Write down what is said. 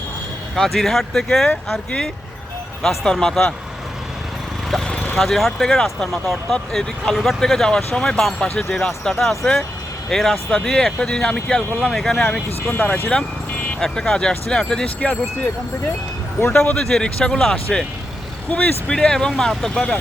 কাজিরহাট থেকে আর কি রাস্তার মাথা, কাজিরহাট থেকে রাস্তার মাথা, অর্থাৎ এদিক কালুরঘাট থেকে যাওয়ার সময় বাম পাশে যে রাস্তাটা আছে, এই রাস্তা দিয়ে একটা জিনিস আমি খেয়াল করলাম, এখানে আমি কিছুক্ষণ দাঁড়াইছিলাম, একটা কাজে আসছিলাম, একটা জিনিস খেয়াল করছি, এখান থেকে উল্টা পথে যে রিক্সাগুলো আসে খুবই স্পিডে এবং মারাত্মকভাবে।